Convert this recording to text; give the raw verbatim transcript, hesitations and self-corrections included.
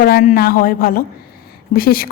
করার না হয় ভালো। বিশেষ।